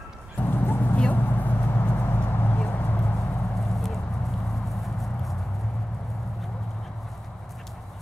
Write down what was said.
Heel. Heel. Heel.